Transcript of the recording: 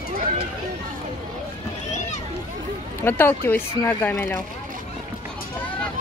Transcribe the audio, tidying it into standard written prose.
Отталкивайся ногами, Лял.